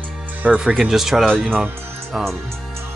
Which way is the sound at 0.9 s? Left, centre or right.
Centre.